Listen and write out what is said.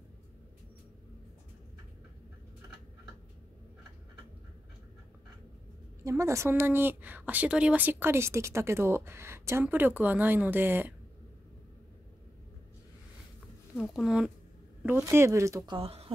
でまだそんなに足取りはしっかりしてきたけど、ジャンプ力はないので、もうこのローテーブルとか。